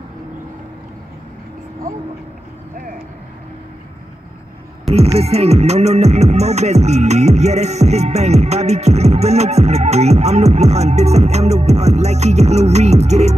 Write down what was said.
It's over. Leave us hanging, no, no, no, no more, best believe. Yeah, that shit is banging. Bobby King with no time to grieve. I'm the one, bitch, I am the one. Like Keanu Reeves, get it.